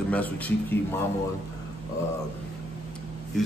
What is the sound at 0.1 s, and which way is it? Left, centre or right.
Speech, centre.